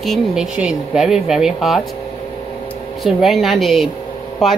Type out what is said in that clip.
Make sure it's very, very hot. So right now the pot